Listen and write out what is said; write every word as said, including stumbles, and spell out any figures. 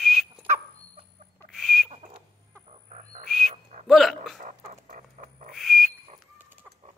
बोलो।